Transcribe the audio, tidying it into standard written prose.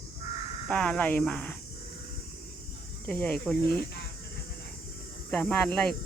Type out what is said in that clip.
ป้าไล่มา จะใหญ่กว่านี้ สามารถไล่